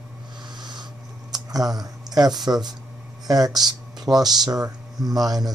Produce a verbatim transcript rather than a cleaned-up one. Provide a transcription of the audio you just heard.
Uh, f of x plus or minus.